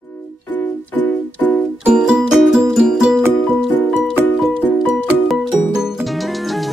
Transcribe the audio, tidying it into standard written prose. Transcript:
(no speech)